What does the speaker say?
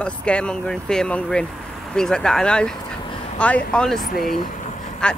Of scaremongering, fearmongering, things like that. And I honestly, at